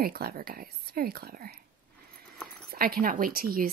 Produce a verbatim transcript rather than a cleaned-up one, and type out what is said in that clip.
Very clever, guys. Very clever. So I cannot wait to use